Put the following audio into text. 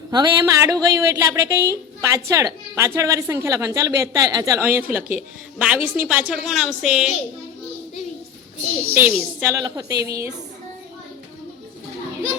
હવે એમ આડું ગયું એટલે આપણે કઈ પાછળવાળી સંખ્યા લખવાની. ચાલો, 42. ચાલો, અહીંયાથી લખીએ. 22ની પાછળ કોણ આવશે? 23. ચાલો, લખો 23.